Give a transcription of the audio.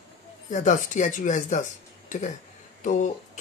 या 10, THUS 10, ठीक है। तो।